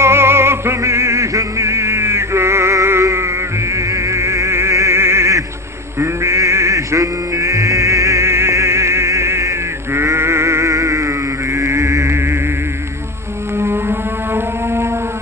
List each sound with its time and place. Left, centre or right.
0.0 s music: right
13.6 s music: right